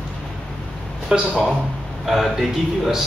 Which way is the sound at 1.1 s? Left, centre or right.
Centre.